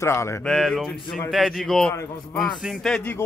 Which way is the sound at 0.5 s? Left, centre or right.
Centre.